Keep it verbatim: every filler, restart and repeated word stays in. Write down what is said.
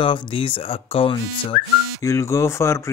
Of these accounts, you'll go for.